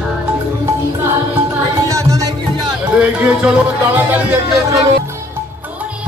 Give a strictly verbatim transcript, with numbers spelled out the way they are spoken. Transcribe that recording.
এগিয়ে চলো, তাড়াতাড়ি এগিয়ে চলো।